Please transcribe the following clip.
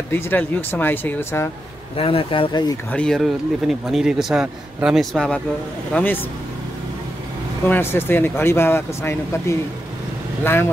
Digital युगसम्म आइसकेको छ। राणाकालका यी घडीहरूले पनि भनिरहेको छ रमेश बाबाको, रमेश कुमार श्रेष्ठ यानि घडी बाबाको साइनो कति लामो।